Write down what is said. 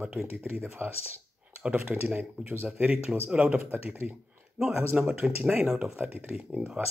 23 the first out of 29, which was a very close, out of 33. No, I was number 29 out of 33 in the first.